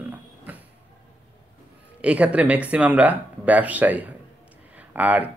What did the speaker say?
এই ক্ষেত্রে ম্যাক্সিমামরা ব্যবসায়ী হয়। আর